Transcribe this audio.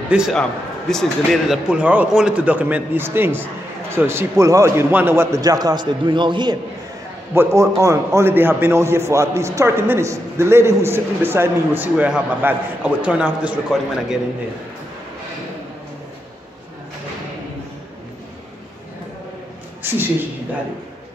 This is the lady that pulled her out, only to document these things. So she pulled her out. You'd wonder what the jackass they're doing out here. But only they have been out here for at least 30 minutes. The lady who's sitting beside me, you will see where I have my bag. I will turn off this recording when I get in there. See, she got it.